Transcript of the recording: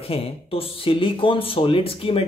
देखें तो silicon solids की मैं